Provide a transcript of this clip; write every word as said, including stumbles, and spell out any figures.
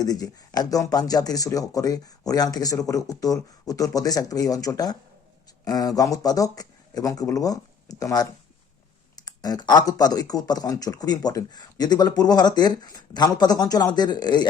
দিয়েছি, একদম পাঞ্জাব থেকে শুরু করে হরিয়ানা থেকে শুরু করে উত্তর উত্তরপ্রদেশ, একদম এই অঞ্চলটা গম উৎপাদক এবং কি বলবো তোমার আখ উৎপাদক, ইক্ষু উৎপাদক অঞ্চল, খুবই ইম্পর্টেন্ট। যদি বলে পূর্ব ভারতের ধান উৎপাদক অঞ্চল, আমাদের এই।